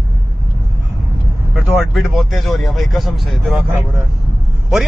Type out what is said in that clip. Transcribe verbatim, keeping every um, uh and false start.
फिर तो heart beat बहुत तेज हो रही है भाई, कसम से दिमाग खराब हो रहा है। और।